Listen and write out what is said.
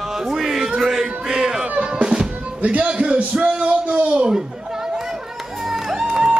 We drink beer. De Gerke, schöne Ordnung!